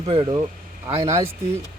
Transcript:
చనిపోయాడు. ఆయన ఆస్తి